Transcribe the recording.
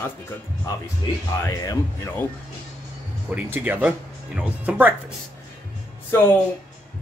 Because obviously I am, putting together, some breakfast. So.